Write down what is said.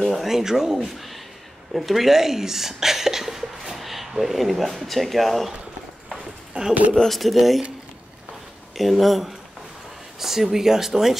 I ain't drove in 3 days. But anyway, I'm gonna take y'all out with us today and see what we got. I ain't.